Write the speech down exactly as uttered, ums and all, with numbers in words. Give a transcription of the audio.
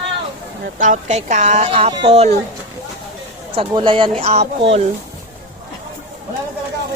Shout out kay Ka Apple. Sa gulayan ni Apple.